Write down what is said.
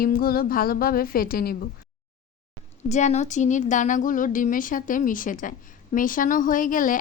ডিমগুলো ভালোভাবে ফেটে নিব, যেন চিনির দানাগুলো ডিমের সাথে মিশে যায়। মেশানো হয়ে গেলে।